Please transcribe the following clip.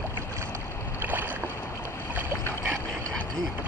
He's not that big, goddamn.